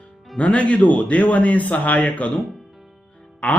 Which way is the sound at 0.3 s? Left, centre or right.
Left.